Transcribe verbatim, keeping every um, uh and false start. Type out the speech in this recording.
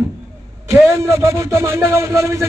కేంద్ర ప్రభుత్వం అండగా ఉంటుందనే విషయం.